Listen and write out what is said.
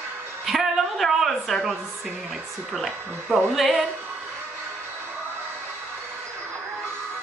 I love how they're all in a circle just singing like super like rolling.